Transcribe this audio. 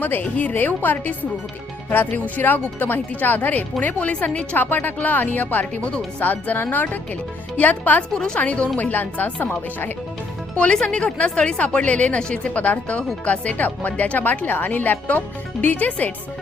मध्ये ही rave party सुरू होती. रात्री उशिरा गुप्त माहितीच्या आधारे पुणे पोलिसांनी छापा टाकला आणि या पार्टीमधून 7 जणांना अटक केली. यात 5 पुरुष आणि 2 महिलांचा समावेश आहे. पोलिसांनी घटनास्थळी सापडलेले नशेचे पदार्थ, हुक्का सेटअप, मद्याच्या बाटल्या आणि laptop, DJ sets.